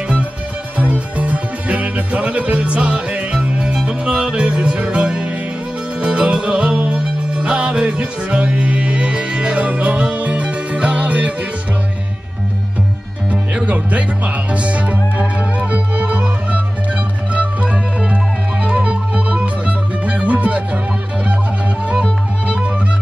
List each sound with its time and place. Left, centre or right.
0.7 s music: right
13.7 s music: right